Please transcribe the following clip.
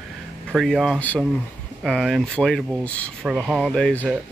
Pretty awesome inflatables for the holidays at